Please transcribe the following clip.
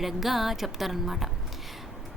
చెప్తారనమాట.